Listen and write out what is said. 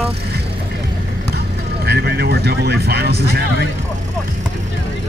Anybody know where Double A Finals is happening?